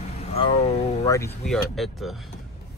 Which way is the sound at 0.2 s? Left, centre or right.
Centre.